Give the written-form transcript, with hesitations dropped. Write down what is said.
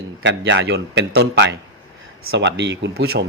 1 กันยายนเป็นต้นไป สวัสดีคุณผู้ชม